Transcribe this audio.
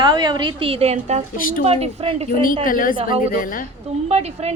ಯಾವ ಯಾವ ರೀತಿ ಇದೆ ಅಂತ. ತುಂಬಾ different unique colours ಬಂದಿದೆ ಅಲ್ಲ? ತುಂಬಾ ಡಿಫ್ರೆಂಟ್.